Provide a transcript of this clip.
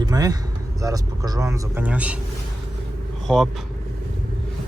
Ми зараз покажу вам, зупинюсь. Хоп.